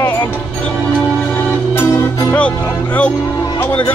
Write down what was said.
Help, help, I want to go.